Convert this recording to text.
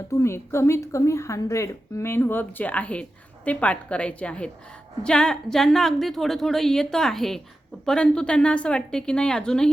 तुम्ही कमीत कमी 100 मेन वर्ब जे आहेत ते पाठ करायचे आहेत. ज्यांना अगदी थोडं थोडं येतं आहे, परंतु त्यांना असं वाटते की नाही, अजूनही.